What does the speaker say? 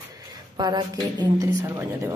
para que entres al baño de